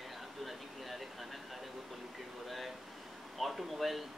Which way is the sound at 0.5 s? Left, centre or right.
Centre.